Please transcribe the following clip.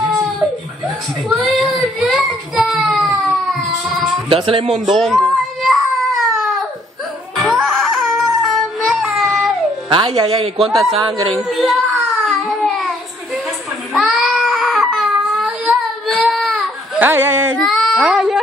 Dásele mondongo. Ay, ay, ay, cuánta sangre. Ay, ay, ay. Ay, ay.